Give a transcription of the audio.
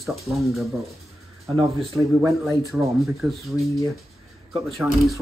Stopped longer, but and obviously we went later on because we got the Chinese.